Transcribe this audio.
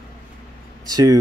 to